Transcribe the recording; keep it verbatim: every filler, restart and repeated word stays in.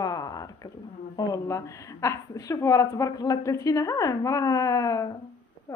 تبارك الله والله أحسن. شوفوا راه تبارك الله ثلاثين عام راه.